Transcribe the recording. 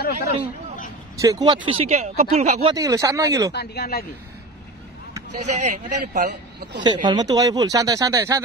Sing sik kuat fisiknya, kebul gak kuat iki lho, sakno iki lho. Tandingan lagi. Sik sik, ngenteni bal metu. Sik bal metu ayo, Bul, santai santai santai.